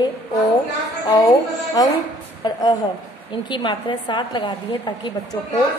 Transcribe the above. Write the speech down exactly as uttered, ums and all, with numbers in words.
ओ, औ, अंग और अह, इनकी मात्राएं साथ लगा दी है ताकि बच्चों को।